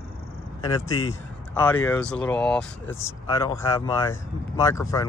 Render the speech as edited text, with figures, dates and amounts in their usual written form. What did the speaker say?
And if the audio is a little off, it's I don't have my microphone.